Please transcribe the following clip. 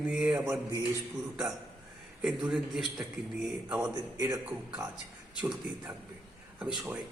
নিয়ে আবার দেশ পুরোটা, এই দূরের দেশটাকে নিয়ে আমাদের এরকম কাজ চলতেই থাকবে। আমি সবাই।